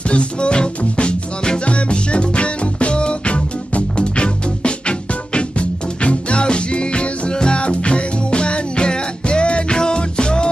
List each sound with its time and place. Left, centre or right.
0.1 s music: left